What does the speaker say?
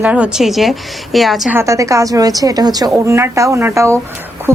হচ্ছে এই যে এ আছে, হাতাতে কাজ রয়েছে। এটা হচ্ছে ওড়নাটাও খুব।